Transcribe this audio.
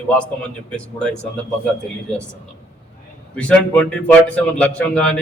వాస్తవం అని చెప్పేసి కూడా ఈ సందర్భంగా తెలియజేస్తున్నాం. మిషన్ 2047 లక్ష్యంగానే.